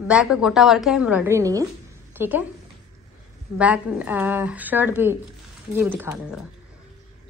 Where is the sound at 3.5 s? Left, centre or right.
Centre.